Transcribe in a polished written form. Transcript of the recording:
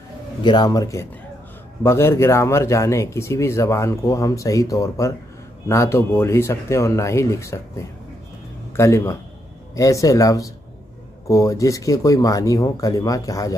Grammar कहते हैं। बग़ैर ग्रामर जाने किसी भी ज़बान को हम सही तौर पर ना तो बोल ही सकते और ना ही लिख सकते हैं। कलिमा, ऐसे लफ्ज़ को जिसके कोई मानी हो कलिमा कहा जाता।